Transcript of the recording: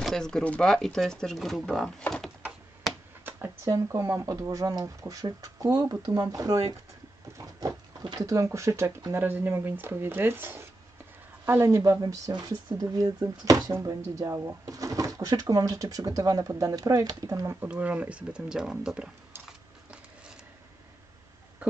To jest gruba i to jest też gruba. A cienką mam odłożoną w koszyczku, bo tu mam projekt pod tytułem koszyczek i na razie nie mogę nic powiedzieć. Ale niebawem się wszyscy dowiedzą, co się będzie działo. W koszyczku mam rzeczy przygotowane pod dany projekt i tam mam odłożone i sobie tam działam. Dobra.